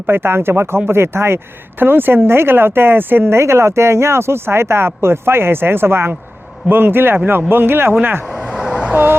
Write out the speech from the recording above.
ไปต่างจังหวัดของประเทศไทย ถนนเส้นไหนก็แล้วแต่เส้นไหนก็แล้วแต่ยาวสุดสายตาเปิดไฟให้แสงสว่าง เบิ่งที่แล้วพี่น้องเบิ่งที่แล้วพุ่นนะ โอ้